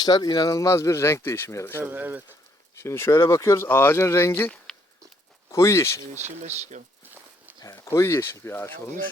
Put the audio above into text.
İnanılmaz bir renk değişimi yaşadı. Tabii evet. Şimdi şöyle bakıyoruz, ağacın rengi koyu yeşil. Yeşilleşik. Yani koyu yeşil bir ağaç olmuş.